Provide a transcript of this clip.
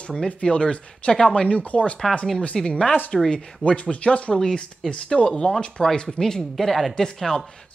For midfielders, check out my new course, Passing and Receiving Mastery, which was just released, is still at launch price, which means you can get it at a discount.